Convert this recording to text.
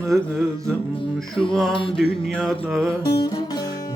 Yalnızım şu an dünyada.